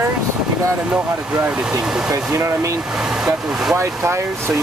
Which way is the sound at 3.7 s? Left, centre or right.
Right.